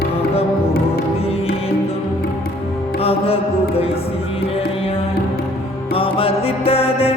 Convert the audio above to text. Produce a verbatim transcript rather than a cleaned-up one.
அகம்புகுந்தீர்த்தும் அககுகை சீரையாய் அமர்ந்திட்டதென்.